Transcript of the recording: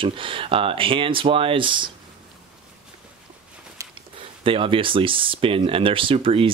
Hands-wise, they obviously spin, and they're super easy.